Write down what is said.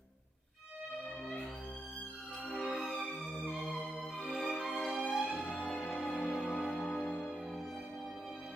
(no speech)